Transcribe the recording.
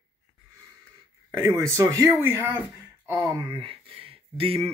Anyway, so here we have the